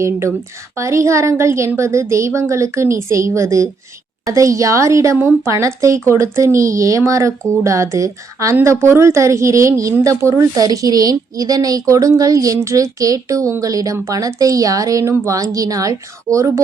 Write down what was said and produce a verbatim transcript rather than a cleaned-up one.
வேண்டும். பரிகாரங்கள் என்பது தெய்வங்களுக்கு நீ செய்வது. அதை யாரிடமும் பணத்தை கொடுத்து நீ ஏமாறக்கூடாது. அந்த பொருள் தருகிறேன், இந்த பொருள் தருகிறேன், இதனை கொடுங்கள் என்று கேட்டு உங்களிடம் பணத்தை யாரேனும் வாங்கினால் ஒரு.